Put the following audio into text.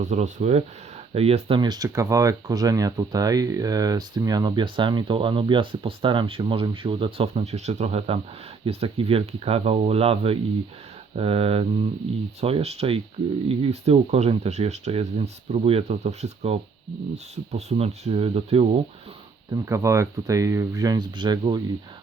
Rozrosły. Jest tam jeszcze kawałek korzenia tutaj z tymi anubiasami. To anubiasy postaram się, może mi się uda cofnąć jeszcze trochę tam. Jest taki wielki kawał lawy i co jeszcze? I z tyłu korzeń też jeszcze jest, więc spróbuję to wszystko posunąć do tyłu. Ten kawałek tutaj wziąć z brzegu i